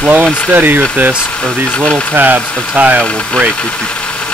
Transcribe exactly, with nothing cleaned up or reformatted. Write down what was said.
Slow and steady with this, or these little tabs of tile will break if you